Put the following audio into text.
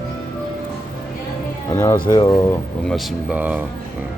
안녕하세요. 반갑습니다.